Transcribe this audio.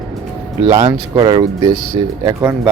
Lunch করার উদ্দেশ্যে। এখন।